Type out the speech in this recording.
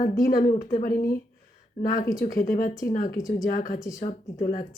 দিন আমি উঠতে পারিনি, না কিছু খেতে পাচ্ছি না কিছু, যা খাচ্ছি সব তিতো লাগছে।